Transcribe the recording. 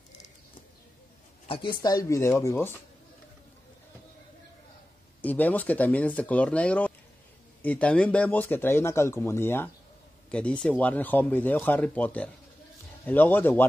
Aquí está el video, amigos. Y vemos que también es de color negro. Y también vemos que trae una calcomanía que dice Warner Home Video Harry Potter. El logo de Warner.